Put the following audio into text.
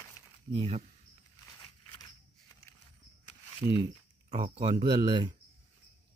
นี่ครับ นี่ออกก่อนเพื่อนเลย